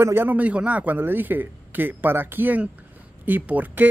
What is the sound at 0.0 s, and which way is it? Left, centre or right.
Speech, right.